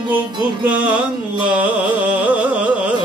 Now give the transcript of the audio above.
Vuranlar.